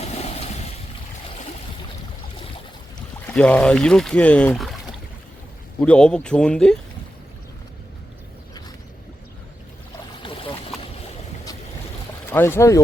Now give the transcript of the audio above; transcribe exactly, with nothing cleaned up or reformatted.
야, 이렇게 우리 어복 좋은데? 아니, 차라리.